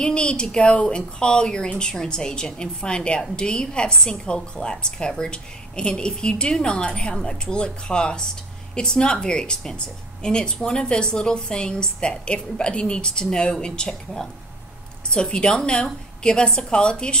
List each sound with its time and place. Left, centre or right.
0.0 s a woman's voice: centre